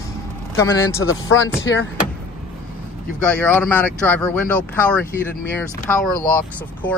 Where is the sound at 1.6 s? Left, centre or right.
Left.